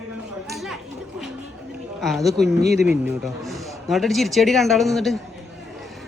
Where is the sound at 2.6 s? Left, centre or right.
Right.